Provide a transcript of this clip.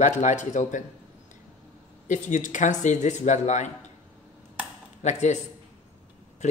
Red light is open. If you can't see this red line, like this,